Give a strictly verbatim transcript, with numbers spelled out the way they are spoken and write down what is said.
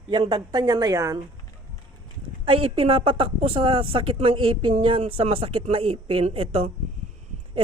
Yang dagta niya na yan, ay ipinapatak po sa sakit ng ipin yan, sa masakit na ipin, ito.